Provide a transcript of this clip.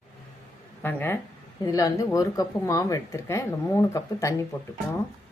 வாங்க, இதில் வந்து 1 கப்பு மாவு எடுத்திருக்கேன். இதில் 3 கப்பு தண்ணி போட்டுக்குவோம்.